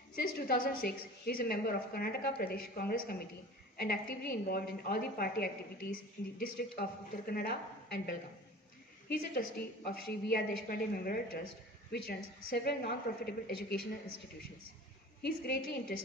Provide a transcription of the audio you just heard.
Since 2006, he is a member of Karnataka Pradesh Congress Committee and actively involved in all the party activities in the district of Uttar Kannada and Belgaum. He is a trustee of Sri V.R. Deshpande Memorial Trust, which runs several non-profitable educational institutions. He is greatly interested